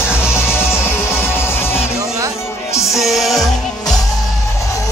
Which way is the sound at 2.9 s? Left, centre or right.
Centre.